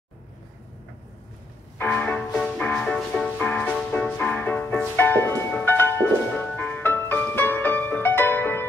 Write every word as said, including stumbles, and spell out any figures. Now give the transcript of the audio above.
(no speech)